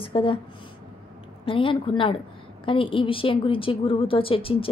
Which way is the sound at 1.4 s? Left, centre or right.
Centre.